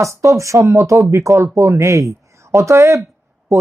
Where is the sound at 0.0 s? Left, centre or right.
Right.